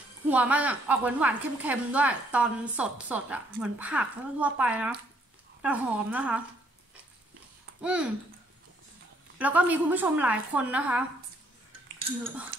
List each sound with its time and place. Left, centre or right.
0.3 s a woman's voice: centre
7.8 s a woman's voice: centre
9.4 s a woman's voice: centre